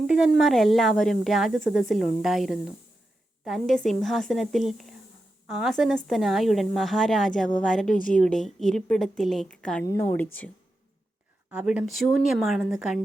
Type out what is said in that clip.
പണ്ഡിതന്മാർ എല്ലാവരും രാജസദസ്സിൽ ഉണ്ടായിരുന്നു. തന്റെ സിംഹാസനത്തിൽ ആസനസ്ഥനായുടൻ മഹാരാജാവ് വരരുചിയുടെ ഇരിപ്പിടത്തിലേക്ക് കണ്ണോടിച്ചു. അവിടം ശൂന്യമാണെന്ന്.